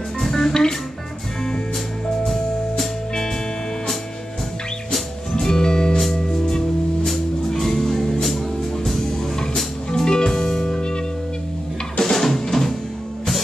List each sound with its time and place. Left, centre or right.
0.4 s music: centre
5.3 s music: left
7.1 s music: centre
9.8 s music: left
12.0 s music: centre